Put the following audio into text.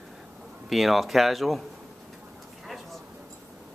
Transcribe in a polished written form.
Being all casual.